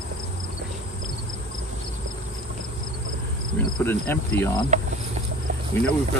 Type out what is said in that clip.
We're going to put an empty on. We know we've got